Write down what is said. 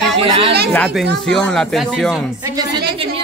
La tensión, la tensión. Es que siento que